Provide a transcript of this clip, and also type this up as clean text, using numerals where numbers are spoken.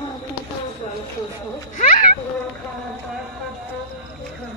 হ্যাঁ।